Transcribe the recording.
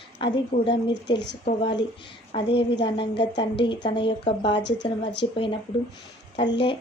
అది కూడా మీరు తెలుసుకోవాలి. అదే విధానంగా తండ్రి తన యొక్క బాధ్యతను మర్చిపోయినప్పుడు తల్లే.